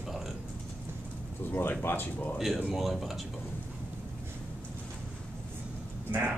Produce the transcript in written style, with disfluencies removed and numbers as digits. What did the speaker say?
About it. It was more like bocce ball. Yeah, more like bocce ball. Now.